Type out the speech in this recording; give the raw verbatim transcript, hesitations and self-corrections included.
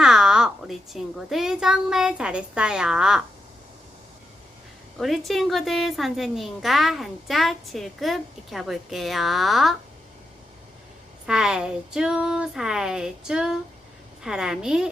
우리 친구들 정말 잘했어요. 우리 친구들 선생님과 한자 칠 급 익혀볼게요. 살주 살주 사람이.